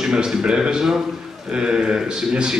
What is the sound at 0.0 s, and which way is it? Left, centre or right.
A man's voice, centre.